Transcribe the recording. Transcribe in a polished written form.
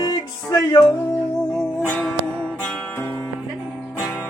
Sa'yo.